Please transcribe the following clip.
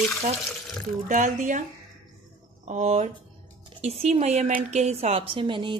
1 cup दूध डाल दिया और इसी मेजरमेंट के हिसाब से मैंने।